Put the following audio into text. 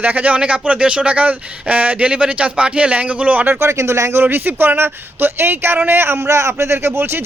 দেখা যায় অনেক আপুরা 150 টাকা ডেলিভারি চার্জ পাঠিয়ে লেহেঙ্গাগুলো অর্ডার করে, কিন্তু লেহেঙ্গাগুলো রিসিভ করে না। তো এই কারণে আমরা আপনাদেরকে বলছি।